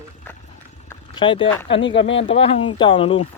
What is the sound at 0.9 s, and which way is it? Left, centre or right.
Clip-clop, centre.